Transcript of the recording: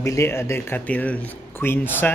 Bilik ada katil queen size.